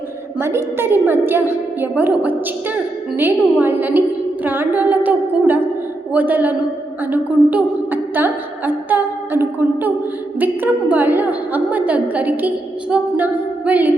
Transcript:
మనిద్దరి మధ్య ఎవరు వచ్చినా నేను వాళ్ళని ప్రాణాలతో కూడా వదలను అనుకుంటూ అత్త అత్త అనుకుంటూ విక్రమ్ వాళ్ళ అమ్మ దగ్గరికి స్వప్న వెళ్ళి.